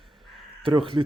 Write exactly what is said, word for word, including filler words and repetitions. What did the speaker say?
Трьохлітровий.